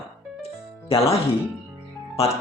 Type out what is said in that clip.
त्यालाही.